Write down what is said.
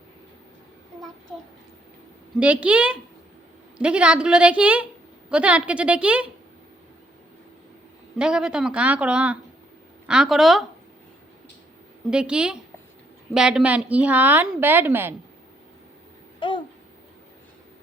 দেখি দেখি দাঁতগুলো দেখি কোথায় আটকেছে দেখি। দেখাবে তোমাকে। আ করো, আ আ করো দেখি। Batman, Ihan Batman.